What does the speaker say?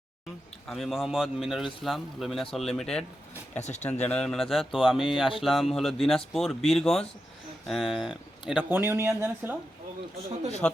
আমি Mohammad Minarul Islam, Luminasol limited assistant general manager. তো আমি আসলাম হলো দিনাজপুর বীরগঞ্জ, এটা কোন ইউনিয়ন জানা ছিল?